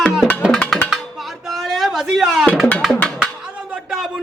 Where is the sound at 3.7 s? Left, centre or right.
Centre.